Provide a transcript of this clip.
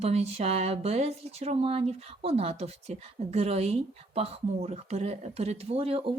Помічає безліч романів у натовпі героїнь похмурих, перетворює у